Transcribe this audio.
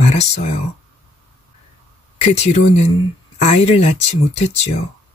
말았어요. 그 뒤로는 아이를 낳지 못했지요.